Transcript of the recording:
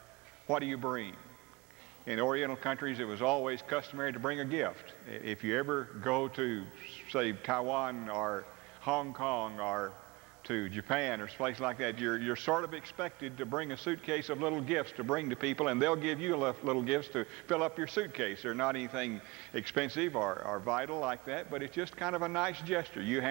What do you bring? In Oriental countries, it was always customary to bring a gift. If you ever go to, say, Taiwan or Hong Kong or to Japan or someplace like that, you're sort of expected to bring a suitcase of little gifts to bring to people, and they'll give you little gifts to fill up your suitcase. They're not anything expensive or vital like that, but it's just kind of a nice gesture. You